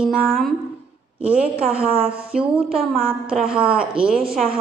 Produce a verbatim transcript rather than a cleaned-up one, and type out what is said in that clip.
एकः स्यूतमात्रः एषः।